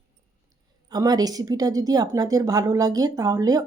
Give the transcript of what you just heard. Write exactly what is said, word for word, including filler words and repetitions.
আমার রেসিপিটা যদি আপনাদের ভালো লাগে তাহলে।